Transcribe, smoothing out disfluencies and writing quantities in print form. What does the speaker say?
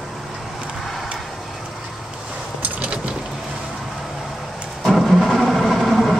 (no speech)